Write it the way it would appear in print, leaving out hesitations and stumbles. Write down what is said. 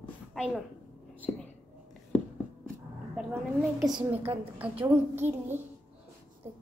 Ay, no, no se ven. Perdónenme que se me cayó un Kirby.